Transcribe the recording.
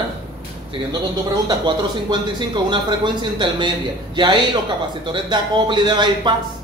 Siguiendo con tu pregunta, 455 es una frecuencia intermedia. Ya ahí los capacitores de acople y de bypass.